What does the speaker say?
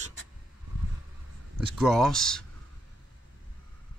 There's grass.